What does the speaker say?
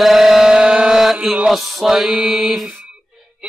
والصيف.